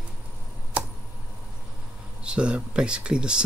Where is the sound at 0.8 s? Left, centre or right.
Centre.